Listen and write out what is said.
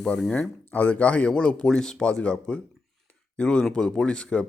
பாருங்கள், அதுக்காக எவ்வளோ போலீஸ் பாதுகாப்பு, 20-30 போலீஸ்.